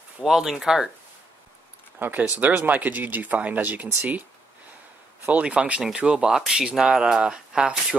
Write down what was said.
Welding cart. Okay, so there's my Kijiji find, as you can see. Fully functioning toolbox. She's not a half.